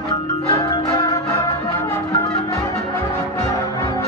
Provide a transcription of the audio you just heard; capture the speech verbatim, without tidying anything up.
(no speech)